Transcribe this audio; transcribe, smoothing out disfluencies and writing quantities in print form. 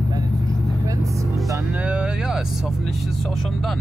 Kleine Zwischensequenz und dann, ja, ist hoffentlich ist auch schon dann.